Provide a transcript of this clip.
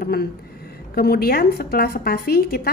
Kemudian setelah spasi kita